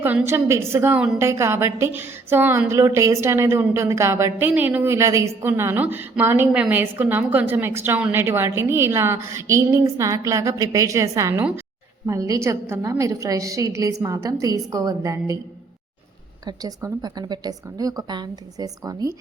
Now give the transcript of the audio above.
కొంచెం బిరుసుగా ఉంటాయి కాబట్టి, సో అందులో టేస్ట్ అనేది ఉంటుంది కాబట్టి నేను ఇలా తీసుకున్నాను. మార్నింగ్ మేము వేసుకున్నాము, కొంచెం ఎక్స్ట్రా ఉన్నటి వాటిని ఇలా ఈవినింగ్ స్నాక్ లాగా ప్రిపేర్ చేశాను. మళ్ళీ చెప్తున్నా, మీరు ఫ్రెష్ ఇడ్లీస్ మాత్రం తీసుకోవద్దండి. కట్ చేసుకొని పక్కన పెట్టేసుకోండి. ఒక ప్యాన్ తీసేసుకొని.